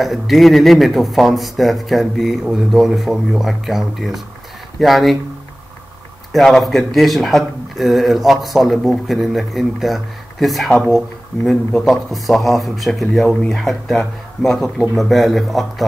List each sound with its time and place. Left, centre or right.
0.0 s speech: centre
6.3 s speech: centre